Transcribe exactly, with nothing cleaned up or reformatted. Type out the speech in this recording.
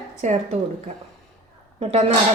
ചേർത്ത് കൊടുക്കുക. എന്നിട്ടൊന്ന്.